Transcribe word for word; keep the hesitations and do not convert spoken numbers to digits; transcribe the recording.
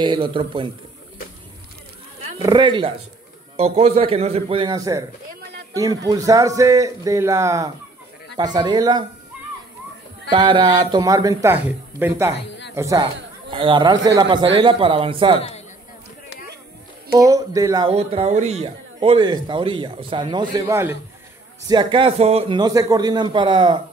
El otro puente. Reglas o cosas que no se pueden hacer. Impulsarse de la pasarela para tomar ventaja, ventaja. O sea, agarrarse de la pasarela para avanzar. O de la otra orilla, o de esta orilla. O sea, no se vale. Si acaso no se coordinan para